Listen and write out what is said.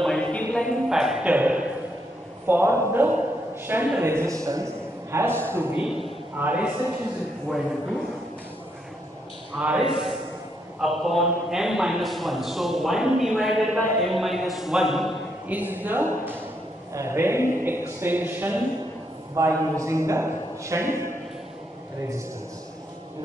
Multiplying factor for the shunt resistance has to be RSH is equal to RS upon M minus 1. So 1 divided by M minus 1 is the range extension by using the shunt resistance.